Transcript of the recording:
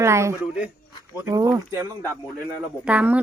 อะไร มาดูดิปกติมันถอดกุญแจมันต้องดับหมดเลยนะระบบ ตามมืด.